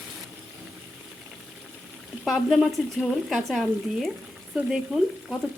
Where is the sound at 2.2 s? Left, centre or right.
Centre.